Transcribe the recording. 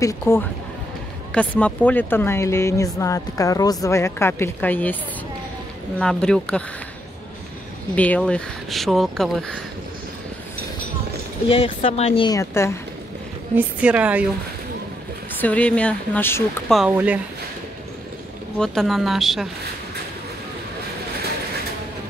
Капельку космополитена или, не знаю, такая розовая капелька есть на брюках белых, шелковых. Я их сама не стираю. Все время ношу к Пауле. Вот она наша.